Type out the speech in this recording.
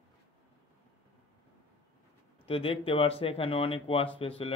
তো দেখতে পাচ্ছ এখানে অনেক ওয়াচ ফেস চলে।